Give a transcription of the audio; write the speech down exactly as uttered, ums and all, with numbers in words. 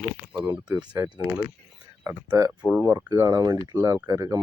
അപ്പോൾ അതുകൊണ്ട് തീർച്ചയായിട്ടും നിങ്ങൾ അടുത്ത ഫുൾ വർക്ക് കാണാൻ വേണ്ടിയിട്ടുള്ള ആൾക്കാർ.